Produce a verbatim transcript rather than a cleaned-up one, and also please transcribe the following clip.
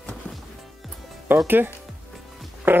Okay.